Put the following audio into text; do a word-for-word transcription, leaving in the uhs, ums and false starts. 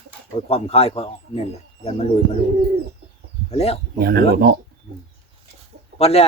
คอยความคายคอยออกนี่แหละยันมันลุยมาลุยไปแล้ว แนวนั้นโลดเนาะ ปันแล้ว.